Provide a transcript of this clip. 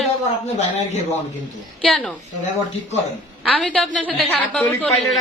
ব্যবহার আপনি বাইরে খেয়ে বহন কিন্তু। কেন? তো ব্যবহার ঠিক করেন। আমি তো আপনার সাথে খারাপ ব্যবহার করি।